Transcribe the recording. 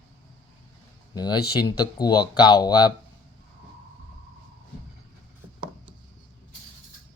เนื้อชินตะกั่วเก่าครับ